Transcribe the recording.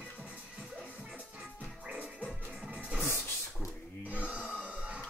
This is just great.